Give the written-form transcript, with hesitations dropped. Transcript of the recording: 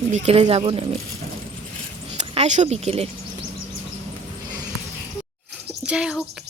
বিকেলে যাবো না আমি, আসো বিকেলে। যাই হোক।